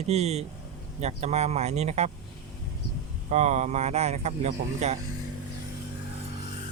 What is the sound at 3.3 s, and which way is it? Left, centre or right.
Speech, right.